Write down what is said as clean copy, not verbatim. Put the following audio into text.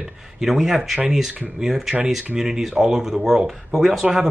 You know, we have Chinese communities all over the world, but we also have